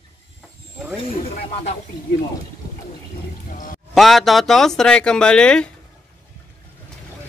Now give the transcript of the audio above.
Ngeri, kena mataku piye mau. Pak Toto strike kembali.